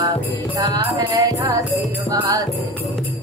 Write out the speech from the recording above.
मिला है आशीर्वाद।